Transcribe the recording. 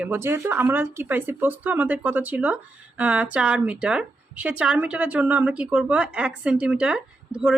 যেহেতু আমরা কি পাইছি, প্রস্থ আমাদের কত ছিল 4 মিটার, সে 4 মিটারের জন্য আমরা কি করব, 1 সেন্টিমিটার ধরে।